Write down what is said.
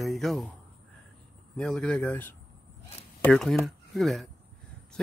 There you go. Now look at that, guys. Air cleaner. Look at that.